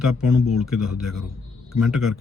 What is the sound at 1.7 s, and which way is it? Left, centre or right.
Speech, centre.